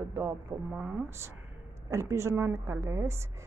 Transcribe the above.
Τον τόπο μας. Ελπίζω να είναι καλές.